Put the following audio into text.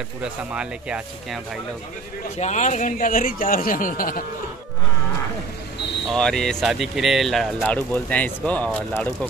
पूरा सामान लेके आ चुके हैं भाई लोग। 4 घंटा धरी 4 घंटा। और ये शादी के लिए लाड़ू बोलते हैं इसको, और लाड़ू को।